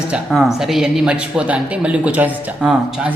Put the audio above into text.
ఇచ్చా. సరే, ఇవన్నీ మర్చిపోతా అంటే మళ్ళీ ఇంకో ఛాన్స్ ఇచ్చా. ఛాన్స్.